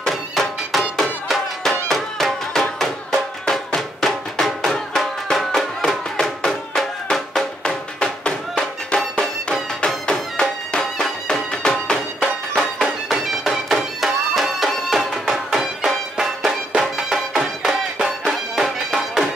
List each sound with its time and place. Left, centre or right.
0.0 s music: centre
7.6 s music: centre
13.1 s music: centre